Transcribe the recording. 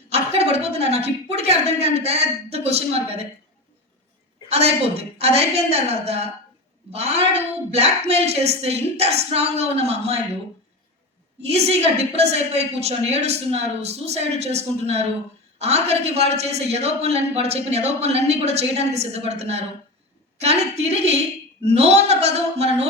అక్కడ పడిపోతున్నారు. నాకు ఇప్పటికీ అర్థం కాని పెద్ద క్వశ్చన్ మార్క్ అదే. అది అయిపోద్ది. అది అయిపోయిన తర్వాత వాడు బ్లాక్ మెయిల్ చేస్తే ఇంత స్ట్రాంగ్గా ఉన్న మా అమ్మాయిలు ఈజీగా డిప్రెస్ అయిపోయి కూర్చొని ఏడుస్తున్నారు, సూసైడ్ చేసుకుంటున్నారు. ఆఖరికి వాడు చేసే ఏదో పనులన్నీ, వాడు చెప్పిన ఏదో పనులన్నీ కూడా చేయడానికి సిద్ధపడుతున్నారు. కానీ తిరిగి నో అన్న పదం మన నో.